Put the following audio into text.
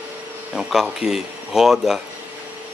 É um carro que roda.